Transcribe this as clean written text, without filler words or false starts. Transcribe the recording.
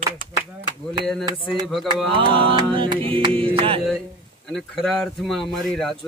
બોલીએ નરસિંહ ભગવાન કી જય. અને ખરા અર્થમાં અમારી રાજુ.